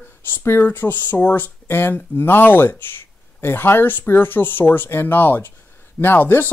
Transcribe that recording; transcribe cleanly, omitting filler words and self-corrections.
spiritual source and knowledge. A higher spiritual source and knowledge. Now, this